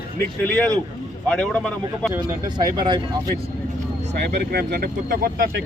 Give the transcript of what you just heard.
నీకు తెలియదు. వాడెవడో మన ముఖ ఏంటంటే cyber offence, cyber crimes అంటే కొత్త కొత్త.